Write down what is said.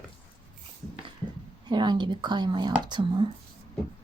Herhangi bir kayma yaptı mı?